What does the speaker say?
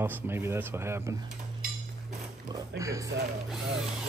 Maybe that's what happened. But I think it sat outside.